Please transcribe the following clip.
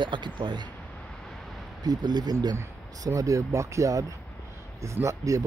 Occupy. People live in them. Some of their backyard is not their.